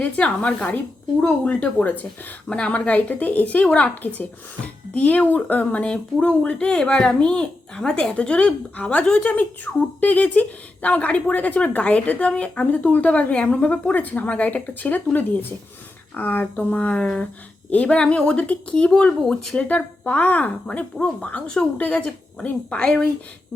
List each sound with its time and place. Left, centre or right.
0.0 s a woman's voice: left
8.7 s a woman's voice: left
9.0 s a woman's voice: centre
9.3 s a woman's voice: left